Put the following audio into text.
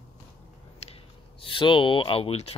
So I will try.